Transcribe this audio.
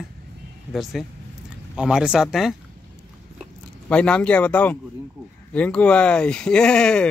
इधर से। हमारे साथ हैं भाई, नाम क्या है बताओ? रिंकू। रिंकू भाई, ये।